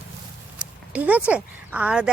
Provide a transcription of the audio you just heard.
ঠিক আছে? আর।